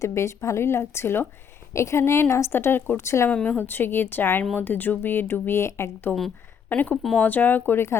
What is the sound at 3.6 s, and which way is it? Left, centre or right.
A woman's voice, left.